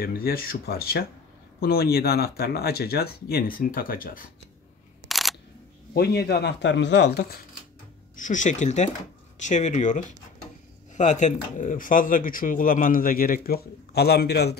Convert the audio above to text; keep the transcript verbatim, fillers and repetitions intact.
Yer şu parça. Bunu on yedi anahtarla açacağız. Yenisini takacağız. on yedi anahtarımızı aldık. Şu şekilde çeviriyoruz. Zaten fazla güç uygulamanıza gerek yok. Alan biraz